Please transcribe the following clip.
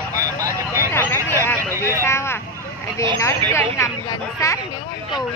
Rất là đắc địa, bởi vì sao ạ? Tại vì nó gần nằm gần sát miếu ông Cù.